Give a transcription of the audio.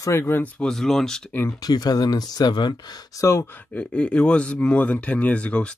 Fragrance was launched in 2007, so it was more than 10 years ago.